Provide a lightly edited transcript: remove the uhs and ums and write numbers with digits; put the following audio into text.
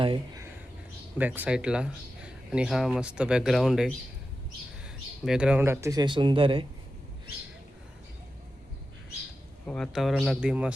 आहे बॅक साईडला आणि हा मस्त बॅकग्राऊंड आहे. बॅकग्राऊंड अतिशय सुंदर आहे. वातावरण अगदी मस्त.